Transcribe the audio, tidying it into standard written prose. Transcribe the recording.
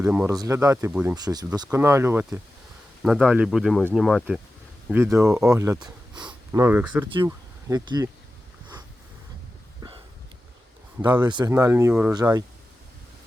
Будемо розглядати, будемо щось вдосконалювати. Надалі будемо знімати відеоогляд нових сортів, які дали сигнальний урожай.